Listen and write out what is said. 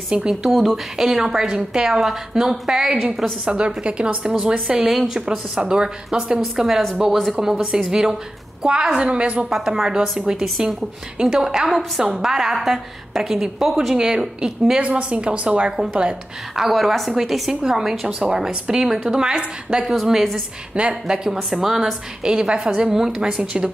Em tudo, ele não perde em tela, não perde em processador, porque aqui nós temos um excelente processador, nós temos câmeras boas e, como vocês viram, quase no mesmo patamar do A55. Então é uma opção barata para quem tem pouco dinheiro e mesmo assim quer um celular completo. Agora o A55 realmente é um celular mais prima e tudo mais, daqui uns meses, né, daqui umas semanas, ele vai fazer muito mais sentido.